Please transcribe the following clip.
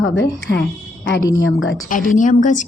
হবে, হ্যাঁ, অ্যাডিনিয়াম গাছ। অ্যাডিনিয়াম গাছ।